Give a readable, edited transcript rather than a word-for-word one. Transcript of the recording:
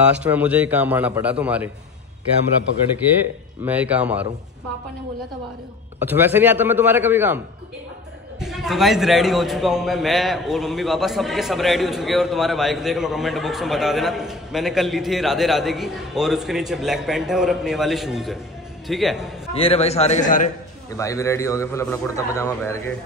Last में मुझे ही काम आना पड़ा तुम्हारे, कैमरा पकड़ के मैं ही काम आ रहा हूँ। पापा ने बोला तब आ रहे हो। अच्छा वैसे नहीं आता मैं तुम्हारे कभी काम। तो गाइस रेडी हो चुका हूँ मैं और मम्मी पापा सबके सब रेडी हो चुके हैं। और तुम्हारे भाई को देख लो, कमेंट बॉक्स में बता देना। मैंने कल ली थी राधे राधे की, और उसके नीचे ब्लैक पैंट है और अपने वाले शूज़ है, ठीक है। ये रे भाई सारे के सारे, ये भाई भी रेडी हो गए फुल अपना कुर्ता पजामा पहन के।